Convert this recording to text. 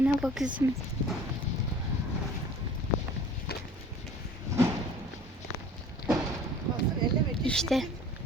Bak üzümün. İşte.